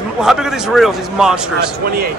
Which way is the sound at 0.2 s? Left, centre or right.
Centre.